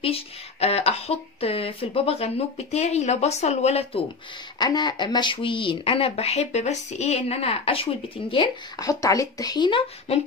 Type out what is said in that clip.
أحط في البابا غنوج بتاعي لا بصل ولا توم، أنا مشويين. أنا بحب بس إيه ان أنا اشوي البتنجان، أحط عليه الطحينه. ممكن.